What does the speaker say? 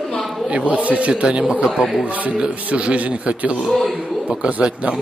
И вот Шри Чайтанья Махапрабху всю жизнь хотел показать нам.